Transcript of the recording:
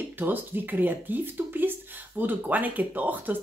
Hast, wie kreativ du bist, wo du gar nicht gedacht hast,